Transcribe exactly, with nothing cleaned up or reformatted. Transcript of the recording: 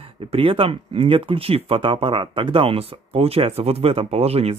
При этом не отключив фотоаппарат. Тогда у нас получается вот в этом положении.